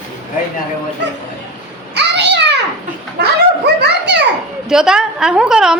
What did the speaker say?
કઈ ના રહેવા દે. જોતા આ શું કરો?